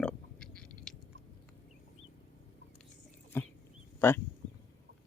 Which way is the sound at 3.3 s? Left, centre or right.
Centre.